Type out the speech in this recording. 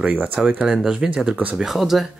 Kroiła cały kalendarz, więc ja tylko sobie chodzę.